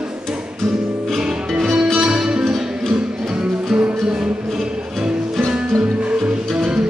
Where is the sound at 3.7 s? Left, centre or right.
Right.